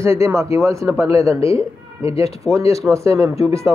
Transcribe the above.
అయితే మాకు ఇవ్వాల్సిన పని లేదండి, మీరు జస్ట్ ఫోన్ చేసుకుని వస్తే మేము చూపిస్తాం.